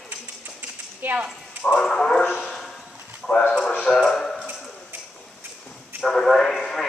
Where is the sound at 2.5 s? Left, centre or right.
Centre.